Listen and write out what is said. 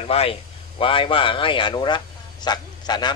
ไว้ว่าให้อนุรักษ์ศาสน